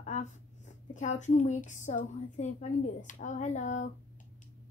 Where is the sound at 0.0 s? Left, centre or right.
Left.